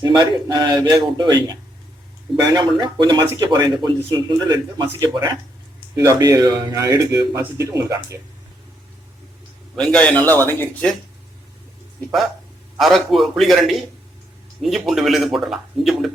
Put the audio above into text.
இது மாதிரி வேக விட்டு வைங்க. இப்போ என்ன பண்ணுறேன், கொஞ்சம் மசிக்க போகிறேன். இந்த கொஞ்சம் சுண்டல் எடுத்து மசிக்க போகிறேன். இது அப்படியே நான் எடுத்து மசிச்சுட்டு உங்களுக்கு காமிக்கிறேன். வெங்காயம் நல்லா வதங்கிருச்சு. இப்போ அரை குழிக்கரண்டி இஞ்சி பூண்டு விழுது போட்டுடலாம். இஞ்சி பூண்டு.